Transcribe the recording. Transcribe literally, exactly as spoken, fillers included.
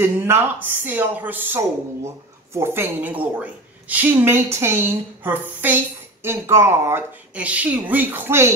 Did not sell her soul for fame and glory. She maintained her faith in God and she reclaimed.